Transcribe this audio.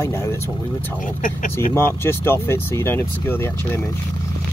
I know, that's what we were told. So you mark just off it so you don't obscure the actual image.